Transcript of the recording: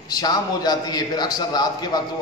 शाम हो जाती है, फिर अक्सर रात के वक्त वो।